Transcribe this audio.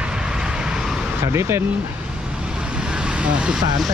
แถวนี้เป็น สุสาน